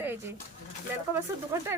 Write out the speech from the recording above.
এই যে মেনকা বাসের দোকানটা।